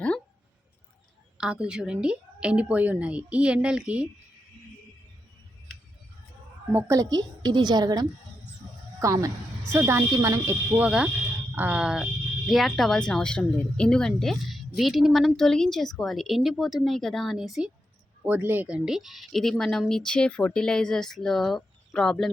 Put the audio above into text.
ఆకులు చూడండి ఎండిపోయి ఉన్నాయి. ఈ ఎండలకి మొక్కలకి ఇది జరగడం కామన్. సో దానికి మనం ఎక్కువగా రియాక్ట్ అవ్వాల్సిన అవసరం లేదు. ఎందుకంటే వీటిని మనం తొలగించేసుకోవాలి. ఎండిపోతున్నాయి కదా అనేసి వదిలేయకండి. ఇది మనం ఇచ్చే ఫర్టిలైజర్స్లో ప్రాబ్లం.